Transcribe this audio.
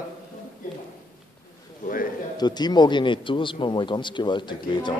Du, die mag ich nicht, du hast mir mal ganz gewaltig weh da.